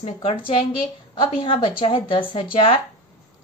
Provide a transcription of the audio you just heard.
में कट जाएंगे। अब यहाँ बचा है 10,000।